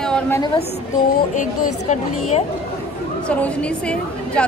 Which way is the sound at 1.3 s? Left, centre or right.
Left.